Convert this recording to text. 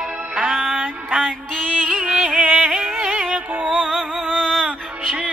淡淡的月光是。